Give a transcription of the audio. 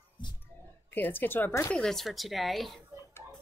Okay, let's get to our birthday list for today.